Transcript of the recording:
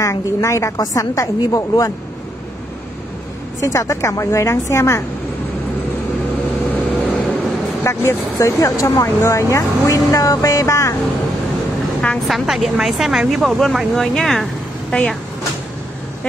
Hàng thì nay đã có sẵn tại Huy Bộ luôn. Xin chào tất cả mọi người đang xem ạ. Đặc biệt giới thiệu cho mọi người nhé, Winner V3. Hàng sẵn tại điện máy xe máy Huy Bộ luôn mọi người nhá. Đây ạ. Đây.